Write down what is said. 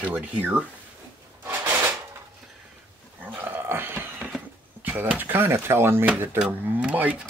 To adhere. So that's kind of telling me that there might